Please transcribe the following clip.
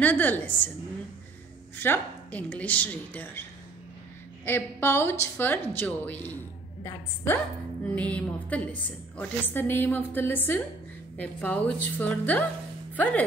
Another lesson from English Reader. A Pouch for Joey. That's the name of the lesson. What is the name of the lesson? A Pouch for